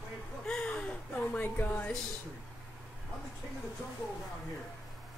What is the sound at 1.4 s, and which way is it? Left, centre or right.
Speech, left.